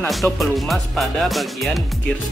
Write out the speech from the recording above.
Atau pelumas pada bagian gear.